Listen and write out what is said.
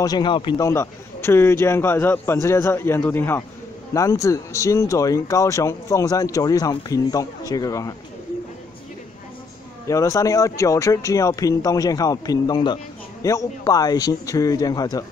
线靠屏东的区间快车，本次列车沿途停靠楠梓、新左营、高雄、凤山、九机场、屏东，谢谢各位观看。有的3029次经由屏东县靠屏东的，也有500型区间快车。